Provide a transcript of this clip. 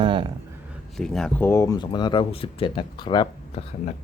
5 สิงหาคม 2567 นะครับสถาน